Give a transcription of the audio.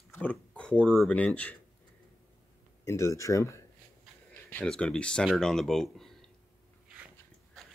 About a quarter of an inch into the trim, and it's going to be centered on the boat.